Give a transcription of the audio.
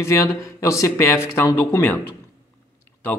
Venda é o CPF que está no documento. Tá?